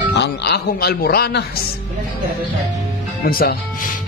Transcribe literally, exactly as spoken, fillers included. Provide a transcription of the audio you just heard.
Ang akong almoranas. Unsa?